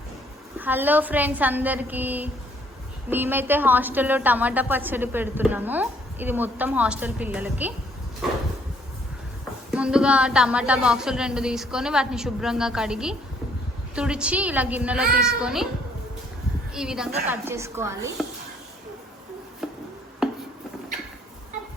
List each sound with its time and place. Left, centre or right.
0.6 s a woman's voice: centre
9.7 s a woman's voice: centre
16.7 s a woman's voice: centre
19.6 s music: centre